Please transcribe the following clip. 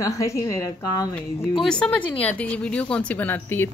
मेरा काम है। कोई समझ ही नहीं आती ये वीडियो कौन सी बनाती है।